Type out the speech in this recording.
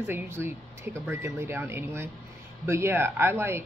I usually take a break and lay down anyway. But yeah, I like